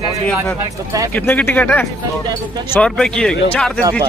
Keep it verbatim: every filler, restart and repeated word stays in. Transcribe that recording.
कितने की टिकट है? सौ रुपए की है। चार दे दीजिए।